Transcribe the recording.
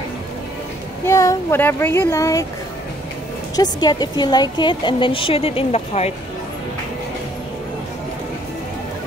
Yeah, whatever you like. Just get if you like it and then shoot it in the cart.